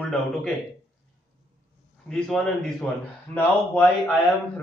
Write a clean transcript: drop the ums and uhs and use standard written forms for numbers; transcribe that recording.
Out. Okay, this one and this one. Now why I am